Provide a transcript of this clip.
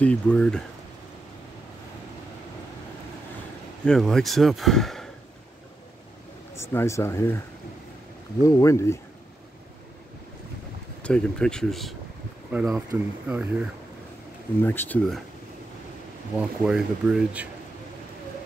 Seabird. Yeah, lights up. It's nice out here. A little windy. Taking pictures quite often out here next to the walkway, the bridge.